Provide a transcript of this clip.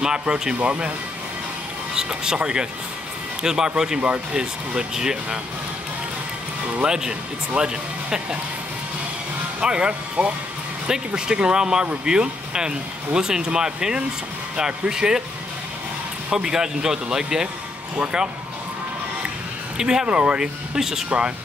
Myprotein bar, man. Sorry, guys. This Myprotein bar is legit, man. Legend. It's legend. All right, guys. Well, thank you for sticking around my review and listening to my opinions. I appreciate it. Hope you guys enjoyed the leg day workout. If you haven't already, please subscribe.